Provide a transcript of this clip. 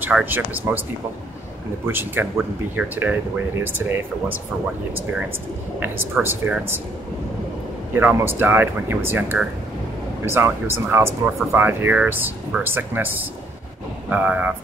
Hardship as most people, and the Bujinkan wouldn't be here today the way it is today if it wasn't for what he experienced and his perseverance. He had almost died when he was younger. He was in the hospital for 5 years for a sickness.